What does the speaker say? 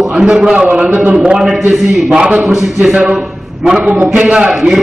అందరూ కూడా వాళ్ళందరితో కోఆర్డినేట్ చేసి బాగా కృషి చేశారు. మనకు ముఖ్యంగా.